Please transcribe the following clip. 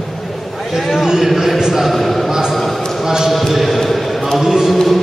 Categoria meio pesado, Master, faixa preta, Maurício.